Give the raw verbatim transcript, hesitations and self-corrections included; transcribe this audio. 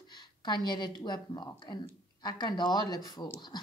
kan jy dit oopmaak en ek kan dadelik voel.